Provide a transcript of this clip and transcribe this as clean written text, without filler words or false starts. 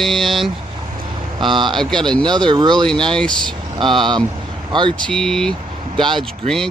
I've got another really nice RT Dodge Grand.